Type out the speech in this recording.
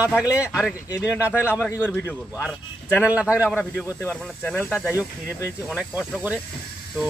না থাকলে আর ক্যাবিনেট না থাকলে আমরা কী করে ভিডিও করবো, আর চ্যানেল না থাকলে আমরা ভিডিও করতে পারবো না। চ্যানেলটা যাই হোক ফিরে পেয়েছি অনেক কষ্ট করে। তো।